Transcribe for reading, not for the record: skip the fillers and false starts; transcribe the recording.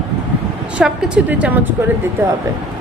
সব কিছু 2 চামচ করে দিতে হবে।